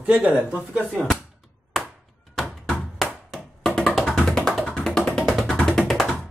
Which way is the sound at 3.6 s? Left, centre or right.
Centre.